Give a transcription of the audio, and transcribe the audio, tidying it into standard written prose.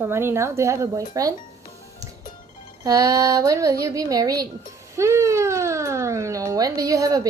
For money now? Do you have a boyfriend? When will you be married? When do you have a